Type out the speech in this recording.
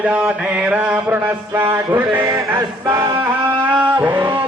నేరాపృణస్వ ఘృతేన స్వాహా. ఓం.